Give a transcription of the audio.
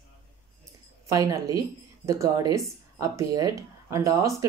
Finally, the goddess appeared and asked